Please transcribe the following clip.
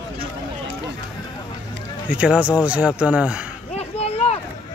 Ikkalasi olishyapti ana.